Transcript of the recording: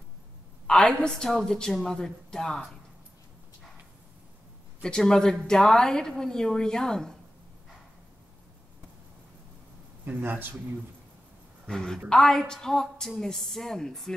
I was told that your mother died. That your mother died when you were young. And that's what you've heard. I talked to Miss Sims.